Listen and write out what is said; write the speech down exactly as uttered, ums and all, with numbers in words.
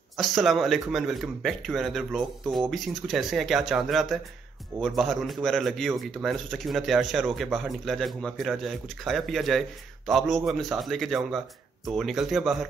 अस्सलाम वालेकुम and welcome back to another vlog। तो अभी सीन्स कुछ ऐसे हैं कि आज चांद रात है और बाहर रौनक वगैरह लगी होगी, तो मैंने सोचा क्यों ना तैयार श्यार होकर बाहर निकला जाए, घूमा फिरा जाए, कुछ खाया पिया जाए। तो आप लोगों को मैं अपने साथ लेके जाऊँगा, तो निकलते हैं बाहर।